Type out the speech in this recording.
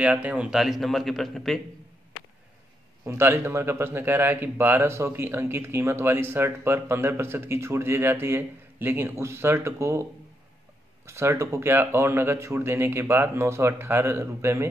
आते हैं 39 नंबर के प्रश्न पे। 39 नंबर का प्रश्न कह रहा है कि 1200 की अंकित कीमत वाली शर्ट पर 15% की छूट दी जाती है, लेकिन उस शर्ट को क्या और नगद छूट देने के बाद 918 रुपये में।